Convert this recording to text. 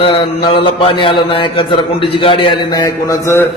नळाला पाणी आलं नाही, कचरा कुंडीची गाडी आली नाही, कोणाचं.